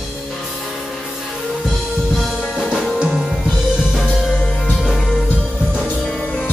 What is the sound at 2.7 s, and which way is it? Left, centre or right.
Music, centre.